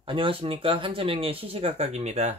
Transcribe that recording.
안녕하십니까, 한재명의 시시각각입니다.